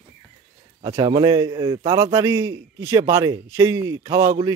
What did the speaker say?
আচ্ছা, মানে তাড়াতাড়ি কিসে বাড়ে সেই খাওয়াগুলি।